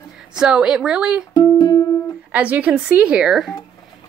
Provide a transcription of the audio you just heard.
So it really, as you can see here,